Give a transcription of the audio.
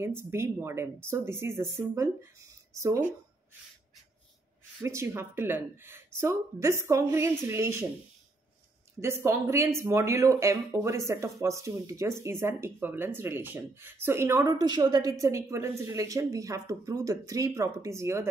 B mod M. So this is the symbol, so which you have to learn. So this congruence relation, this congruence modulo M over a set of positive integers is an equivalence relation. So in order to show that it's an equivalence relation, we have to prove the three properties here.